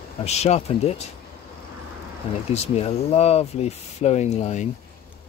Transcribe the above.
I've sharpened it and it gives me a lovely flowing line.